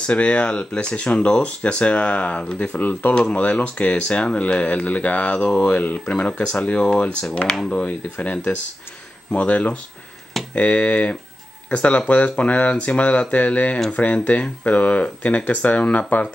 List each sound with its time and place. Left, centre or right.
0.0 s speech: left